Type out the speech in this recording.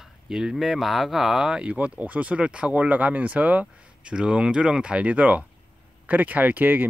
열매마가 이곳 옥수수를 타고 올라가면서 주렁주렁 달리도록 그렇게 할 계획입니다.